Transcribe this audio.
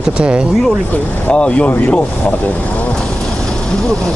깨끗해. 위로 올릴 거예요. 아, 위로. 아, 네. 일부러.